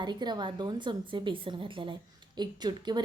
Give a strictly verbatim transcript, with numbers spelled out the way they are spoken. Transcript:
बारीक रवा, दोन चमचे बेसन घातलेला आहे. एक चुटकीभर.